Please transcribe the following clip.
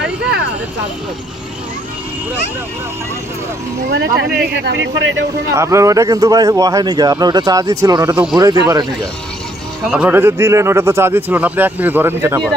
আপনার ওইটা কিন্তু ভাই হয়নি গা, আপনার ওইটা চার্জই ছিল না, ওটা তো ঘুরাইতে পারেনি গা। আপনার ওটা যে দিলেন ওটা তো চার্জই ছিল না, আপনি 1 মিনিট ধরেন কেন আবার?